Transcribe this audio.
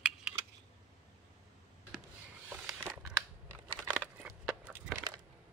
(no speech)